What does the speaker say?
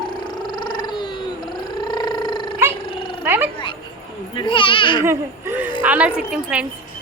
ಆಮೇಲೆ ಸಿಗ್ತೀನಿ ಫ್ರೆಂಡ್ಸ್.